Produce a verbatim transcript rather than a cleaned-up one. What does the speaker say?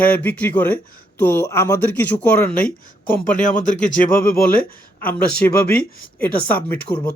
বিক্রি করে। তো আমাদের কিছু করার নেই, কোম্পানি আমাদেরকে যেভাবে বলে আমরা সেভাবেই এটা সাবমিট করব।